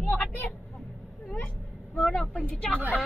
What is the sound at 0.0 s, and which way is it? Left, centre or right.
Vehicle, left.